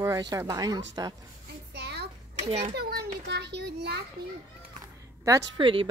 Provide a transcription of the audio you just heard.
I start buying stuff. On sale? This is the one you got here last week. That's pretty,